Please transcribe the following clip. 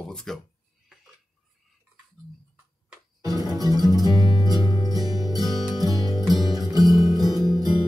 Let's go.